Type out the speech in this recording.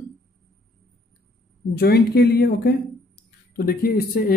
Joint के लिए। Okay, तो देखिए इससे।